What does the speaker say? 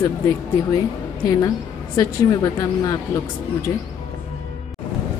सब देखते हुए, है ना? सच्ची में बताना आप लोग मुझे।